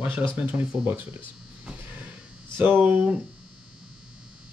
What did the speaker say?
Why should I spend 24 bucks for this? So